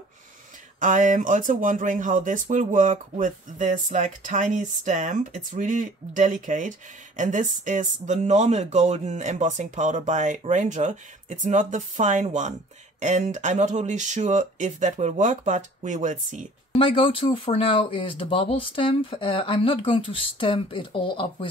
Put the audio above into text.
I am also wondering how this will work with this like tiny stamp. It's really delicate. And this is the normal golden embossing powder by Ranger. It's not the fine one. And I'm not totally sure if that will work, but we will see. My go-to for now is the bubble stamp. I'm not going to stamp it all up with